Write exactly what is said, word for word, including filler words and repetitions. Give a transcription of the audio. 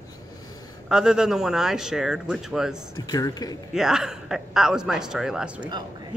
Other than the one I shared, which was... The carrot cake? Yeah, I, that was my story last week. Oh, okay.